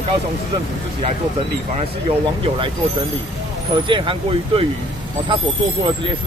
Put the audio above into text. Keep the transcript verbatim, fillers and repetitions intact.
高雄市政府自己来做整理，反而是由网友来做整理，可见韩国瑜对于哦他所做过的这些事。